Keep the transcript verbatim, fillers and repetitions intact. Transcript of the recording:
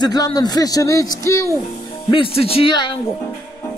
London Fashion H Q, Mister Chiyangwa.